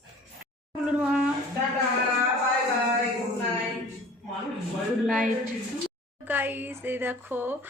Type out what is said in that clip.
মা, Tata, bye bye, good night. Good night. Guys, এই দেখো।